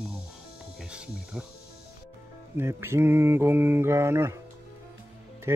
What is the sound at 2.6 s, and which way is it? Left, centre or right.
Mantra, centre.